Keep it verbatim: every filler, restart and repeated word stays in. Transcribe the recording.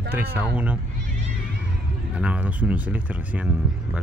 tres a uno. Ganaba dos uno Celeste, recién.